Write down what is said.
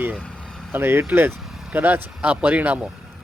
અને એટલે જ કદાચ આ પરિણામો.